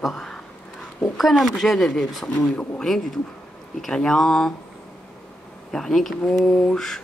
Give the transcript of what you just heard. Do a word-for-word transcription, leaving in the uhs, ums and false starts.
Aucun objet ne vibre sur mon bureau, rien du tout. Les crayons, il n'y a rien qui bouge.